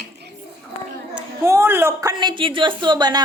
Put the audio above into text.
હું લોખંડની ચીજ વસ્તુઓ બનાવું.